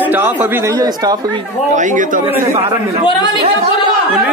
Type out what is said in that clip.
Staff अभी नहीं है, स्टाफ अभी आएंगे तब।